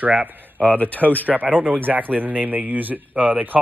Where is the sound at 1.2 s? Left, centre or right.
Right.